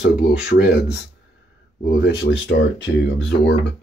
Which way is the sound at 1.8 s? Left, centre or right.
Left.